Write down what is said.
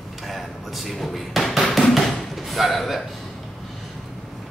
And let's see what we got out of there.